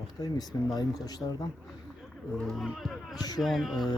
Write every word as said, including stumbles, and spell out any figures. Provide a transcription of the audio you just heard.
İsmim Naim Koçlar'dan. Ee, Şu an e,